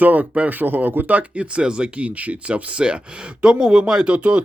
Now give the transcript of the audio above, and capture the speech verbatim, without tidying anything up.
сорок першого року. Так і це закінчиться все. Тому ви маєте то.